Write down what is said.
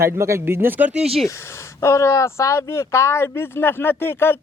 સાઈડમાં કંઈક બિઝનેસ કરતી હશે. અરે સાહેબ, ઈ કાંઈ બિઝનેસ નથી કરતી.